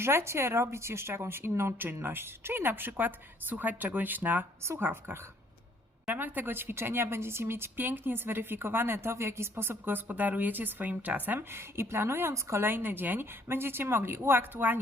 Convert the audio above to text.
Możecie robić jeszcze jakąś inną czynność, czyli na przykład słuchać czegoś na słuchawkach. W ramach tego ćwiczenia będziecie mieć pięknie zweryfikowane to, w jaki sposób gospodarujecie swoim czasem i planując kolejny dzień, będziecie mogli uaktualnić.